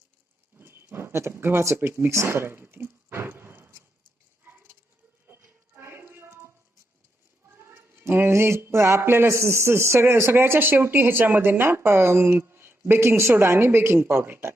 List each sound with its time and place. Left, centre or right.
0.6 s speech: right
2.0 s a sound: right
7.7 s speech: right